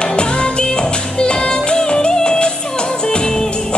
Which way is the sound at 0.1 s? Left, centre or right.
Left.